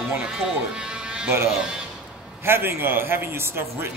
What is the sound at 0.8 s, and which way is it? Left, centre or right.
Sheep, centre.